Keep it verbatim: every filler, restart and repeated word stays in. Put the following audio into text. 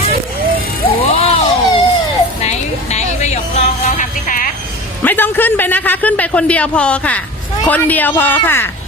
โอ้ ไหนไหนไปหยกลองลองทำสิคะ ไม่ต้องขึ้นไปนะคะ ขึ้นไปคนเดียวพอค่ะ คนเดียวพอค่ะ